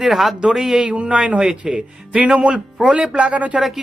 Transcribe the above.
হাত ধরেই এই উন্নয়ন হয়েছে। তৃণমূল প্রলেপ লাগানো ছাড়া।